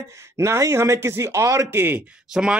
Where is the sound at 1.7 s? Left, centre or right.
Right.